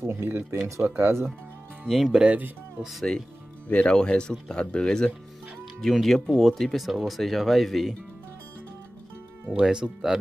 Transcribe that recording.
Formiga que tem em sua casa. E em breve você verá o resultado, beleza? De um dia pro outro aí, pessoal, você já vai ver o resultado.